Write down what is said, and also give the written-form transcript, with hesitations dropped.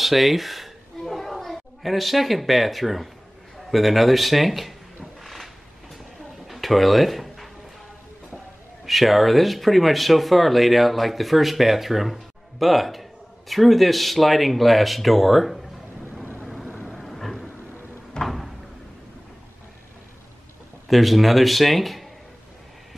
Safe, and a second bathroom with another sink, toilet, shower. This is pretty much so far laid out like the first bathroom, but through this sliding glass door, there's another sink.